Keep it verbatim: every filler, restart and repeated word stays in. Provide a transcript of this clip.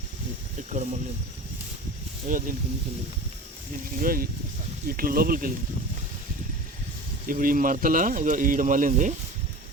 ఇక్కడ మళ్ళీ ఇగో దీనికి కిందికి వెళ్ళింది, దీనికి ఇగో ఇట్లా లోపలికి వెళ్ళింది. ఇప్పుడు ఈ మడతల ఇగో ఈడ మళ్ళీంది.